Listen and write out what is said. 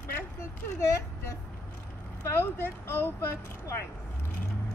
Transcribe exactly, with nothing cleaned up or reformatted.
Method to this, just fold it over twice.